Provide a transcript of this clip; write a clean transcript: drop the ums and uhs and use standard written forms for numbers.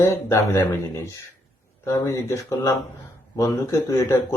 দামি দামি জিনিস। তো আমি জিজ্ঞেস করলাম বন্ধুকে, তুই এটা